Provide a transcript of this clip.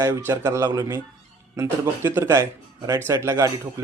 काय विचार करायला लागलो मी. नंतर बघतोय तर काय, राईट साईडला गाडी ठोकली.